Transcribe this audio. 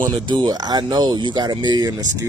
Want to do it. I know you got a million excuses.